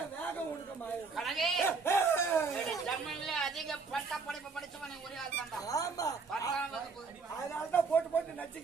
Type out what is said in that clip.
வேகம் உனக்கு மாயம். கனகே, ஜம்மன்ல அதிக பட்ட படிப்பு படிச்சவன் ஒரே ஆள் தான்டா. ஆமா. 10ஆம் வகுப்பு. அதனாலதான் போட்டு போட்டு நச்சு.